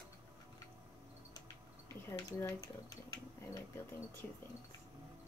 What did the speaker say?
Because we like building. I like building two things.